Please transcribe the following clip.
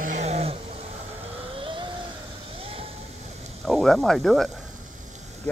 Oh, that might do it.